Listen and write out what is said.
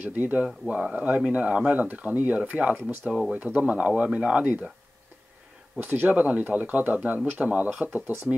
جديدة وآمنة أعمالا تقنية رفيعة المستوى ويتضمن عوامل عديدة. واستجابة لتعليقات أبناء المجتمع على خطة تصميم.